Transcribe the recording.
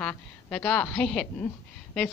แล้วก็ให้เห็นใน